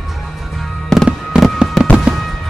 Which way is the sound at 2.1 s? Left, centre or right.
Centre.